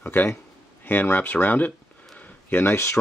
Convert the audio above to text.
Okay, hand wraps around it. You get a nice strong